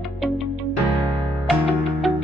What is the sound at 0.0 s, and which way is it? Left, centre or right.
Music, centre.